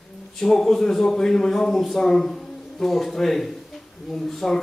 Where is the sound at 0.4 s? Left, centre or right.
Centre.